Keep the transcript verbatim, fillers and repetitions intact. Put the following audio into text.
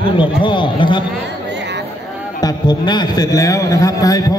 คุณหลวงพ่อนะครับ ตัดผมนาคเสร็จแล้วนะครับให้พ่อ